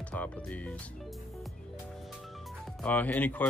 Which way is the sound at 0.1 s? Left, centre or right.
Centre.